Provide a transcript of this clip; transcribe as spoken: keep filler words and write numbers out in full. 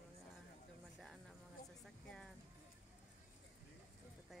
Mga dumadaan na mga sasakyan. Ito tayo.